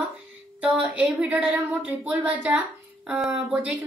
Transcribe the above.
ତ ଏଇ ଭିଡ଼ିଓଟାରେ ମୁଁ ଟ୍ରିପୁଲ ବାଜା ବଜେଇକି।